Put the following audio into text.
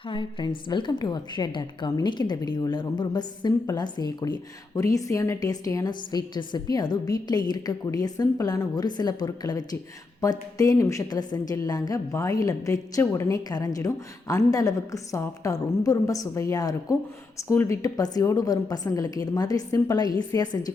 Hi friends, welcome to Akshaya.com. இன்றைக்கி இந்த வீடியோவில் ரொம்ப ரொம்ப சிம்பிளாக செய்யக்கூடிய ஒரு ஈஸியான டேஸ்டியான ஸ்வீட் ரெசிபி, அதுவும் வீட்டில் இருக்கக்கூடிய சிம்பிளான ஒரு சில பொருட்களை வச்சு 10 நிமிஷத்தில் செஞ்சிடலாங்க. வாயில் வச்ச உடனே கரைஞ்சிடும். அந்த அளவுக்கு சாஃப்டாக ரொம்ப ரொம்ப சுவையாக இருக்கும். ஸ்கூல் விட்டு பசியோடு வரும் பசங்களுக்கு இது மாதிரி சிம்பிளாக ஈஸியாக செஞ்சு